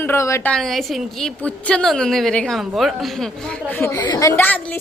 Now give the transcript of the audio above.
ഇൻട്രോവേർട്ടാണ് guys. എനിക്ക് പുച്ഛം തോന്നുന്നു ഇവരെ കാണുമ്പോൾ. എന്റെ ആദിലി.